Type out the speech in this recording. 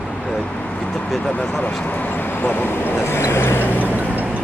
Gittik köyde mezar açtık. Babam defne.